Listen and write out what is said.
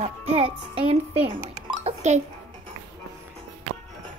Pets and family. Okay.